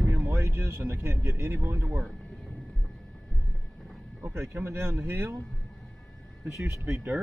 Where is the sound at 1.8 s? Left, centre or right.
Centre.